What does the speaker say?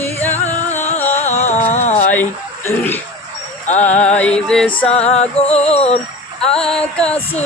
আয় আয় রে সাগর আকাশ।